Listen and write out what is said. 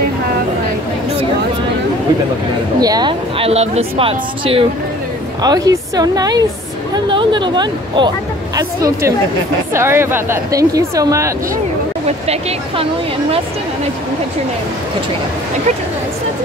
Have like No, you're fine. We've been looking at it all. Yeah, I love the spots too. Oh, he's so nice. Hello, little one. Oh, I spooked him. Sorry about that. Thank you so much. With Beckett, Connolly, and Weston, and I didn't catch your name. Katrina. And Katrina.